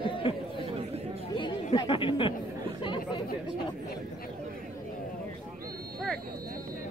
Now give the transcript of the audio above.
Bert.